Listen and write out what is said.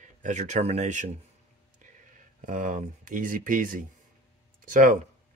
as your termination. Easy peasy. So.